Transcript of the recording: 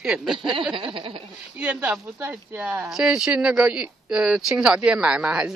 的，一天到晚不在家。现在去那个青草店买吗？还是？